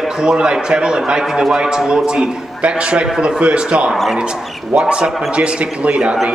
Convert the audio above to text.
Corner they travel and making their way towards the back straight for the first time, and it's Wattsup Majestic leader. The